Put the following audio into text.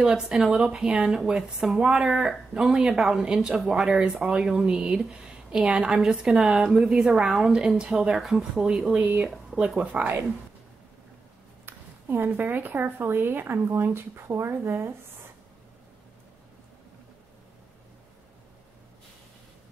Tulips in a little pan with some water. Only about an inch of water is all you'll need. And I'm just gonna move these around until they're completely liquefied. And very carefully, I'm going to pour this.